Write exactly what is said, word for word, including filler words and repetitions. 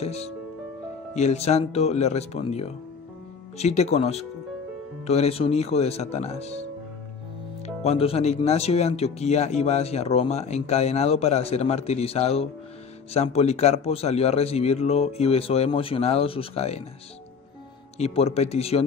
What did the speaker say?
Y el santo le respondió: Sí te conozco, tú eres un hijo de Satanás. Cuando San Ignacio de Antioquía iba hacia Roma, encadenado para ser martirizado, San Policarpo salió a recibirlo y besó emocionado sus cadenas. Y por petición